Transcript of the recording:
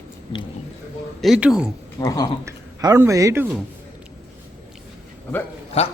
এইটুকু হারুন ভাই, এইটুকু। আবে খা।